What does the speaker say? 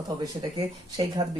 হবে সেটাকে সেই ঘাত।